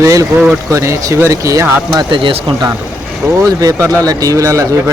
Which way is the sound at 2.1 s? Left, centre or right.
Right.